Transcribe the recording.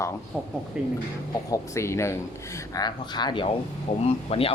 6641 6641พ่อค้าเดี๋ยวผมวันนี้เอา